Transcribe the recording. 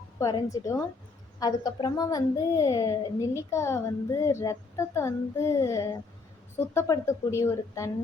குறைஞ்சிடும். அதுக்கப்புறமா வந்து நெல்லிக்காய் வந்து ரத்தத்தை வந்து சுத்தப்படுத்தக்கூடிய ஒரு தன்மை.